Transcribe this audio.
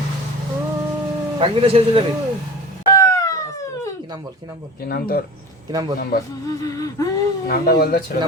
থাকবি না, ছেড়ে চলে যাবি। কি নাম বল, কি নাম বল? কি নাম তোর? কি নাম বল? নাম বল, নামটা বল তো, ছেড়ে।